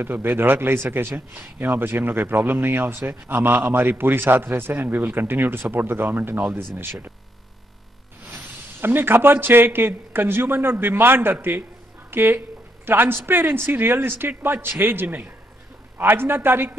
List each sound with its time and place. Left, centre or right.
0.0 s a man's voice: right
8.3 s a man's voice: right